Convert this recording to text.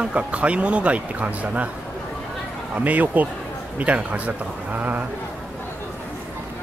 なんか買い物街って感じだな。アメ横みたいな感じだったのかな。